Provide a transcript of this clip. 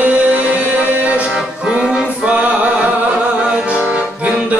Cum faci, gândărești.